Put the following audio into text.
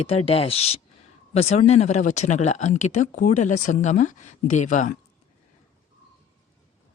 Dash. ಬಸವಣ್ಣನವರ ವಚನಗಳ ಅಂಕಿತ ಕೂಡಲ ಸಂಗಮ ದೇವ.